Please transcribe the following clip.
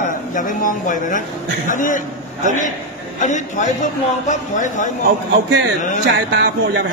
อย่าไปมองบ่อยแบบนั้นอันนี้ถอยปุ๊บมองปั๊บถอยถอยมอง เอาแค่ชายตาพออย่าไป